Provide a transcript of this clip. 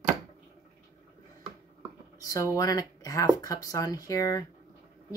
So 1.5 cups on here.